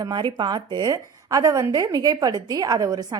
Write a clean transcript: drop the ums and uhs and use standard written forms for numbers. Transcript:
மாதிரி பார்த்து அதை வந்து மிகைப்படுத்தி அதை ஒரு